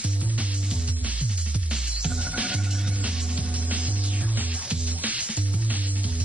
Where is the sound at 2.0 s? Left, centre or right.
Right.